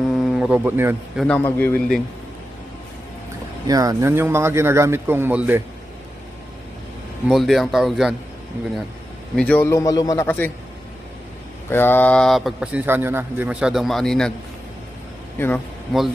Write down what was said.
Robot na yun. Yun ang magwi-welding. Yan yung mga ginagamit kong molde. Molde ang tawag dyan. Yung ganyan. Medyo luma-luma na kasi. Kaya pagpasensyahan nyo na, hindi masyadong maaninag. You know, molde.